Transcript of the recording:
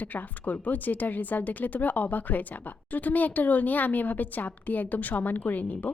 Craft করব, যেটার result দেখলে তোমরা অবাক হয়ে যাবা। প্রথমে একটা রোল নিয়ে আমি এভাবে চাপ দিয়ে একদম সমান করে নিব।